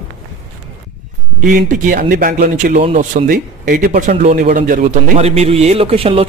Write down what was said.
ఈ ఇంటికి అన్ని బ్యాంకుల నుంచి లోన్ వస్తుంది. 80% లోన్ ఇవ్వడం జరుగుతుంది. మరి మీరు ఏ లొకేషన్లో